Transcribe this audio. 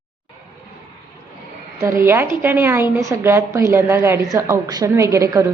तर या ठिकाणी आईने सगळ्यात पहिल्यांदा गाडीचं औक्षण वगैरे करून.